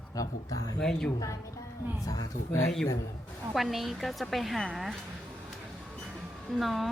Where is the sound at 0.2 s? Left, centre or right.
Left.